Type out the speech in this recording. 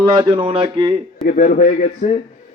আল্লাহ যেন ওনাকে বের হয়ে গেছে।